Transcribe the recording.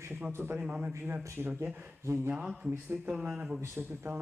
Všechno, co tady máme v živé přírodě, je nějak myslitelné nebo vysvětlitelné.